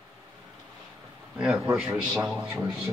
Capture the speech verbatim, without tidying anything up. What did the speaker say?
Yeah, questo è il sound, cioè.